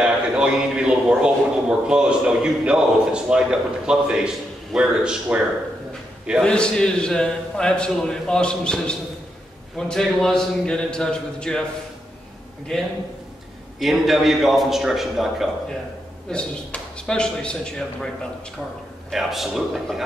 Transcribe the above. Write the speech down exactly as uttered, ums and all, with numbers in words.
And oh, you need to be a little more open, a little more closed. No, you know if it's lined up with the club face, where it's square. Yeah. This is an absolutely awesome system. Want to take a lesson, get in touch with Jeff again. N W golf instruction dot com. Yeah, this is, especially since you have the Right Balance card here. Absolutely, yeah.